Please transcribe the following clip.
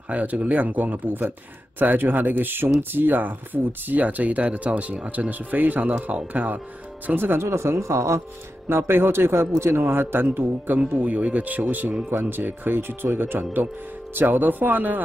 还有这个亮光的部分。再来就是它的一个胸肌啊、腹肌啊这一带的造型啊，真的是非常的好看啊，层次感做得很好啊。那背后这块部件的话，它单独根部有一个球形关节，可以去做一个转动。脚的话呢，